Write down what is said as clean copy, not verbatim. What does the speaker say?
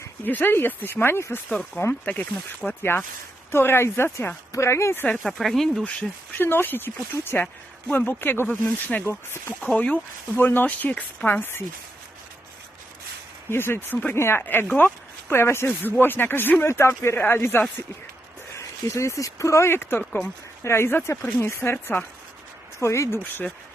Jeżeli jesteś manifestorką, tak jak na przykład ja, to realizacja pragnień serca, pragnień duszy przynosi Ci poczucie głębokiego wewnętrznego spokoju, wolności, ekspansji. Jeżeli to są pragnienia ego, pojawia się złość na każdym etapie realizacji ich. Jeżeli jesteś projektorką, realizacja pragnień serca, Twojej duszy.